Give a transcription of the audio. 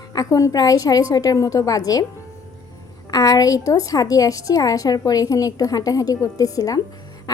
এখন প্রায় 6:30টার মতো বাজে। আর এই তো ছাদে আসছি, আর আসার পরে এখানে একটু হাঁটাহাঁটি করতেছিলাম।